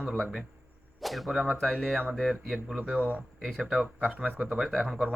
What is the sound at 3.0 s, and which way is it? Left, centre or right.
Speech, right.